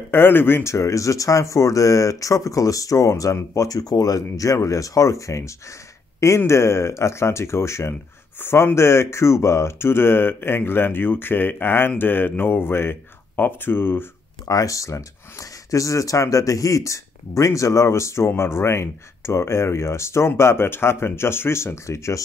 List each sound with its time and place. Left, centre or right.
0.1 s speech: left
0.7 s speech: left
8.4 s speech: left
14.5 s speech: left